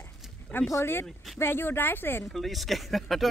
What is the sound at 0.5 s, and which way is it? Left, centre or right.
Speech, left.